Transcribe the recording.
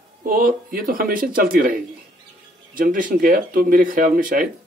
और ये तो हमेशा चलती रहेगी। जनरेशन गैप तो मेरे ख्याल में शायद।